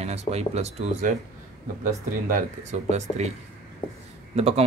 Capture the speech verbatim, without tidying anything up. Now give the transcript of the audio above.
Minus y plus two z, இங்கே plus three தான் இருக்குது. So plus three இந்த பக்கம்.